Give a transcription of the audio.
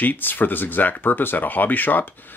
Sheets for this exact purpose at a hobby shop.